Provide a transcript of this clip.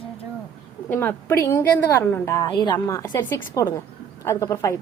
நம்ம அப்படி இங்கேருந்து வரணும்டா. இரு அம்மா. சரி, 6 போடுங்க, அதுக்கப்புறம் 5.